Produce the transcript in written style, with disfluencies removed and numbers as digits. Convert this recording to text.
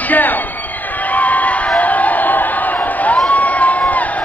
Shout.